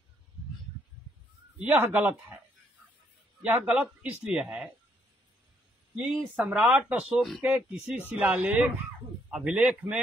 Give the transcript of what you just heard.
यह गलत है। यह गलत इसलिए है कि सम्राट अशोक के किसी शिलालेख अभिलेख में।